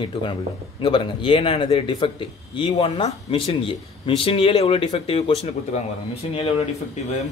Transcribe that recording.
Two கண்டுபிடிக்கணும். இங்கே பாருங்கள், ஏன்னா என்னது? டிஃபெக்டிவ். இ ஒன்னா மிஷின் ஏ. மிஷின் ஏல எவ்வளோ டிஃபெக்டிவ் கொஸ்டின் கொடுத்துருக்காங்க பாருங்க. மிஷின் ஏல எவ்வளோ டிஃபெக்டிவ்?